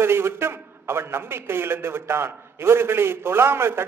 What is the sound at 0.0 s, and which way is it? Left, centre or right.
A man's voice, right.